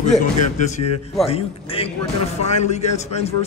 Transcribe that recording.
We're gonna get this year. Right. Do you think we're gonna finally get Spence versus?